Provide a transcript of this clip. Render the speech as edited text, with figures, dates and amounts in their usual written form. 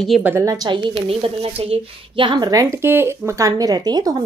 बदलना चाहिए या नहीं बदलना चाहिए, या हम रेंट के मकान में रहते हैं तो हम।